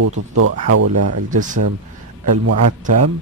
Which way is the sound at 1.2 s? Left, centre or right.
Right.